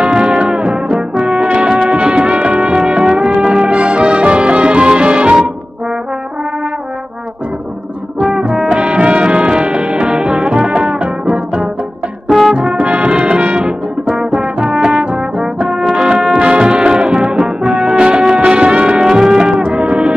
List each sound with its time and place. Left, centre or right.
0.1 s music: right
1.1 s brass instrument: right
1.8 s music: right
8.2 s brass instrument: right
12.3 s brass instrument: centre
12.5 s brass instrument: right
17.6 s music: right
19.0 s music: centre